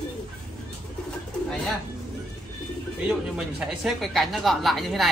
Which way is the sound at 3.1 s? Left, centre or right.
Centre.